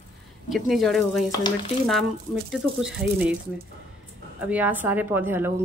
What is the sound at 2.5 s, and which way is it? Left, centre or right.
Speech, centre.